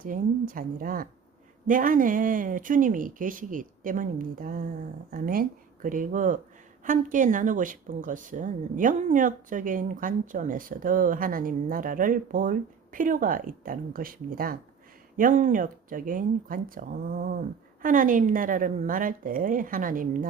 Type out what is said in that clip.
가진 자니라. 내 안에 주님이 계시기 때문입니다. 아멘. 그리고 함께 나누고 싶은 것은 영역적인 관점에서도 하나님 나라를 볼 필요가 있다는 것입니다. 영역적인 관점. 하나님 나라를 말할 때 하나님